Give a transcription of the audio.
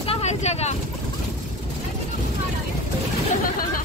हर जगह।